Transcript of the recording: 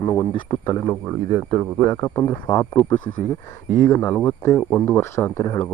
ಒಂದಿಷ್ಟು ತಲೆನೋವುಗಳು ಇದೆ ಅಂತ ಹೇಳ್ಬೋದು. ಯಾಕಪ್ಪ ಅಂದರೆ ಫಾಫ್ ಡುಪ್ಲೆಸಿಸಿಗೆ ಈಗ 41 ವರ್ಷ ಅಂತಲೇ ಹೇಳ್ಬೋದು.